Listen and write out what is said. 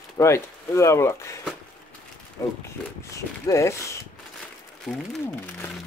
Right, let's have a look. Okay, so this. Ooh.